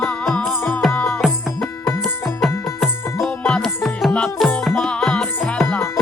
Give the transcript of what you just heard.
তোমার লীলা তোমার খেলা।